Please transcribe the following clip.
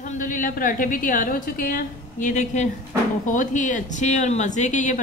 अल्हम्दुलिल्लाह पराठे भी तैयार हो चुके हैं। ये देखें, बहुत ही अच्छे और मज़े के ये।